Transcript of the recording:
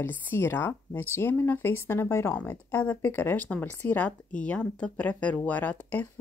Ëmbëlsira, meqë jemi në festën e Bajramit, edhe pikërisht ëmbëlsirat janë të preferuarat e.